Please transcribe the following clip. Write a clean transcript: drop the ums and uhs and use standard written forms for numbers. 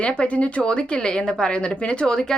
ഇതിനെപ്പറ്റി ഇനി ചോദിക്കില്ലേ എന്ന് പറയുന്നുണ്ട്. പിന്നെ ചോദിക്കാതെ.